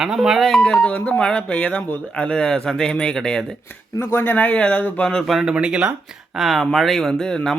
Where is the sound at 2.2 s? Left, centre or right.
Centre.